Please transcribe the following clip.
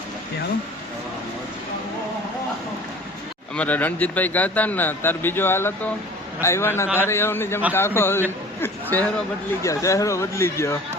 અમારા રણજીતભાઈ ગાતા ને તાર બીજો હાલ હતો આવ્યા ના તારે એવું નહીં જેમ કે આખો ચહેરો બદલી ગયો, ચહેરો બદલી ગયો.